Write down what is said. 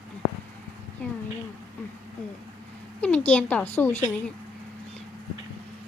ย่อย่ออ่ะเออ นี่มันเกมต่อสู้ใช่ไหมเนี่ย